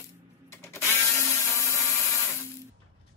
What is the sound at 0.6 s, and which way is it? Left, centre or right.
Tools, centre.